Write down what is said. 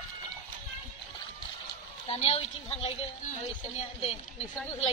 दानिया ओइथिं थांलायदो इसोरनिया दे नोंसोरबो होलाय।